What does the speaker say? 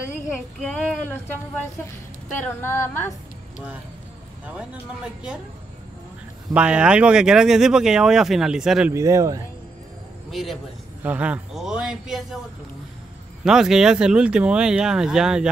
Dije que los chamos parecen, pero nada más. Bueno, está bueno, no me quieren. Vaya, algo que quieras decir porque ya voy a finalizar el video. Mire pues. Ajá. O empieza otro. No, es que ya es el último, ya.